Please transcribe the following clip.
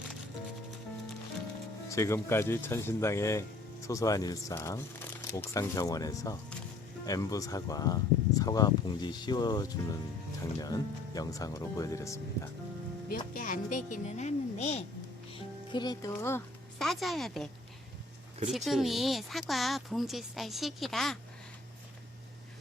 지금까지 천신당의 소소한 일상 옥상 정원에서 엠부 사과, 사과 봉지 씌워주는 장면 영상으로 보여드렸습니다. 몇 개 안 되기는 하는데 그래도 싸줘야 돼. 그렇지. 지금이 사과 봉지 쌀 시기라.